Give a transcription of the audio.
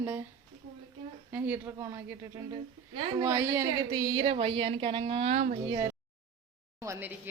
ഞാൻ ഹീറ്ററൊക്കെ ഓണാക്കിയിട്ടിട്ടുണ്ട്. വയ്യ, എനിക്ക് തീരെ വയ്യ, എനിക്ക് അനങ്ങാൻ വയ്യ. വന്നിരിക്കുക.